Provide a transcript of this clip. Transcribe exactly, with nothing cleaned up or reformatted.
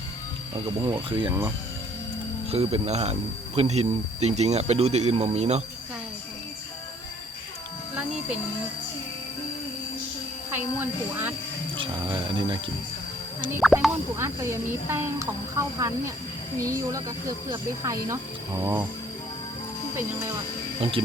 มันกับหัวคืออย่างเนาะ คือเป็นอาหารพื้นถิ่นจริง ๆอ่ะไปดูที่อื่นบ่มีเนาะ ใช่ใช่แล้วนี่เป็นไข่ม้วนปูอัด ใช่ อันนี้น่ากิน อันนี้ไข่ม้วนปูอัดก็จะมีแป้งของข้าวพันธุ์เนี่ย มีอยู่แล้วก็เคลือบเคลือบด้วยไข่เนาะ อ๋อ มันเป็นยังไงวะ ต้องกิน